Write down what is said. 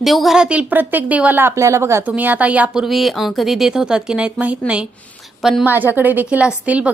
देवघरातील प्रत्येक देवाला आपल्याला बघा, तुम्ही आता यापूर्वी कधी देत होतात की नाहीत माहीत नाही, पण माझ्याकडे देखील असतील.